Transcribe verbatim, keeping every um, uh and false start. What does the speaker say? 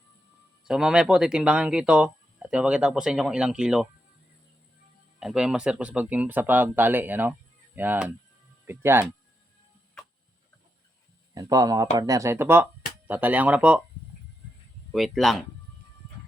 So mamaya po titimbangan ko ito at ipapakita ko po sa inyo kung ilang kilo. Yan po yung master ko sa, pagtim sa pagtali, ano? Yan. Pit yan. Yan po mga partner. So ito po, tatalian ko na po. Wait lang.